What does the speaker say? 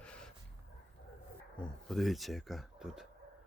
О, подивіться, яка тут.